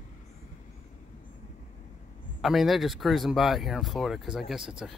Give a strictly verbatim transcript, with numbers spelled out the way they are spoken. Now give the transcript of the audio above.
I mean, they're just cruising by it here in Florida because I guess it's a